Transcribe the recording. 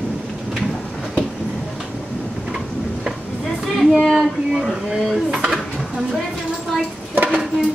Is this it? Yeah, here it is. What does it look like? Show me again.